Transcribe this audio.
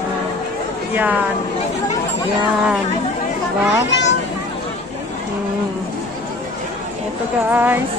Yan. Yan. Diba? Ito guys.